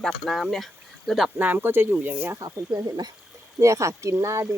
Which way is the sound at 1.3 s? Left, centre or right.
Right.